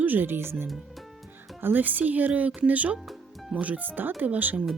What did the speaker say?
Дуже різними. Але всі герої книжок можуть стати вашими.